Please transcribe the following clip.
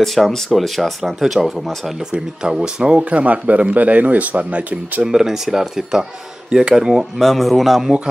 2005 2011 ተጫውቶ ማሳለፉ የሚታወስ ነው። ከማክበርም በላይ ነው፣ የእሱ አድናቂም ጭምር ነኝ ሲል አርቴታ የቀድሞ መምህሩን።